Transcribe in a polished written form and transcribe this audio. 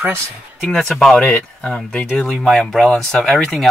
Depressing. I think that's about it. They did leave my umbrella and stuff. Everything